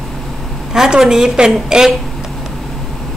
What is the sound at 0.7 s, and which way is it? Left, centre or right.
A woman's voice, centre.